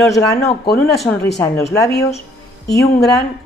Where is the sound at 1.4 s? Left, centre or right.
Centre.